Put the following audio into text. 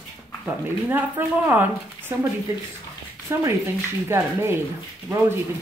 But maybe not for long. Somebody thinks she's got it made. Rosie thinks.